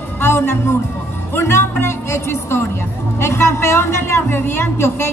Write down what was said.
A don Arnulfo, un hombre hecho historia, el campeón de la arriería antioqueña.